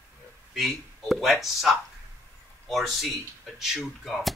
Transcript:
B, a wet sock. Or C, a chewed gum.